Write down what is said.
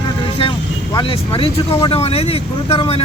విషయం వాళ్ళని స్మరించుకోవడం అనేది గురుతరమైన.